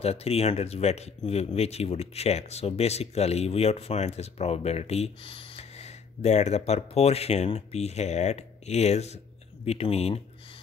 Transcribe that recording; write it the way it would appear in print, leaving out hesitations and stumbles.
The 300 which he would check. So basically we have to find this probability that the proportion p hat is between